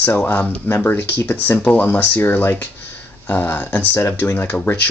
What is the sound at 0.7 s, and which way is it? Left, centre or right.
Speech, left.